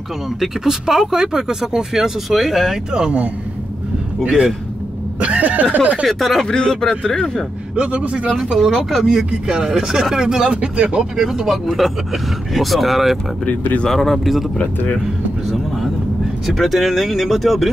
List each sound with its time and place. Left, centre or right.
0.4 s speech: centre
4.2 s speech: right
5.2 s speech: right
6.0 s speech: centre
6.4 s speech: centre
7.7 s speech: right
8.6 s speech: centre
10.1 s speech: centre
11.1 s speech: centre
13.5 s speech: left
13.8 s speech: centre
15.4 s vehicle: centre
16.4 s speech: centre